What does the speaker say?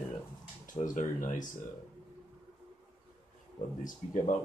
It was very nice what they speak about.